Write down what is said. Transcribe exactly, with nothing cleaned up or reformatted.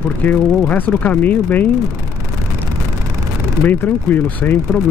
Porque o resto do caminho bem, bem tranquilo, sem problema.